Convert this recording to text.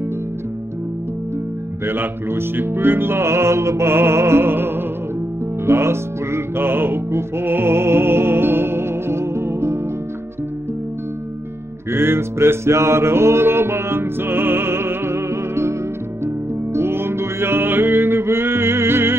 De la Cluj și până la Alba l-ascultau cu foc. Când spre seară o romanță unduia în vânt.